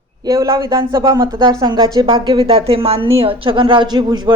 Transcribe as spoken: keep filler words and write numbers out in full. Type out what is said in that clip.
येवला विधानसभा मतदारसंघाचे भाग्यविधाते माननीय छगनरावजी भुजबळ.